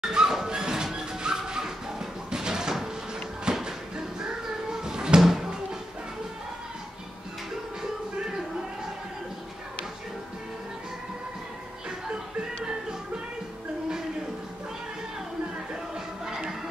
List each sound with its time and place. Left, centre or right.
0.1 s music: centre
3.4 s a sound: centre
16.3 s music: centre